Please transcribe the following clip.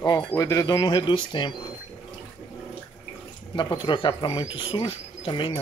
Ó, o edredom não reduz tempo. Dá pra trocar pra muito sujo? Também não.